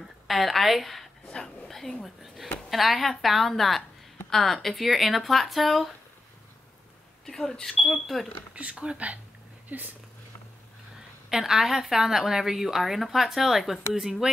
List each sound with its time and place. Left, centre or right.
0.3 s a woman's voice: centre
7.2 s speech: centre
7.8 s a woman's voice: centre
8.5 s speech: right
11.2 s a woman's voice: centre